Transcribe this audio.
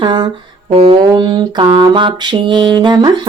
ఓం కామాక్షియై నమః.